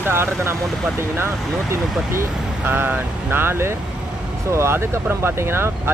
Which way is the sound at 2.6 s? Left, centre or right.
Right.